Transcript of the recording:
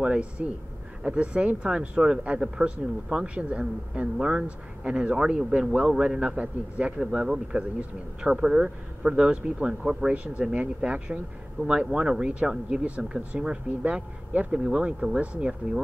What I see. At the same time, sort of at the person who functions and learns and has already been well read enough at the executive level, because I used to be an interpreter for those people in corporations and manufacturing who might want to reach out and give you some consumer feedback. You have to be willing to listen. You have to be willing.